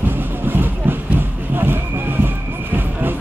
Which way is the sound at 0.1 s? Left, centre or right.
Right.